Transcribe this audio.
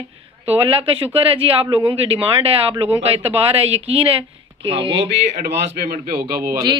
तो अल्लाह का शुक्र है जी, आप लोगों की डिमांड है, आप लोगों का एतबार है, यकीन है कि हाँ, वो भी एडवांस पेमेंट पे होगा वो वाला। जी।